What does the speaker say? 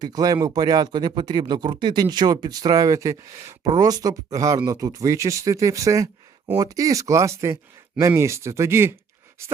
клеми в порядку, не потрібно крутити нічого, підстраювати. Просто гарно тут вичистити все, от, і скласти на місце. Тоді.